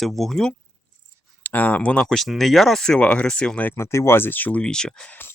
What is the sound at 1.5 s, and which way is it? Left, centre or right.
Speech, left.